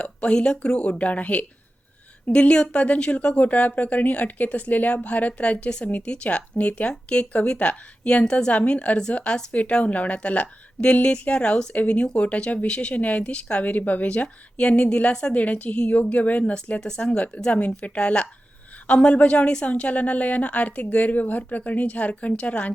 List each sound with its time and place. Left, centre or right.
0.0 s speech: left
16.8 s speech: centre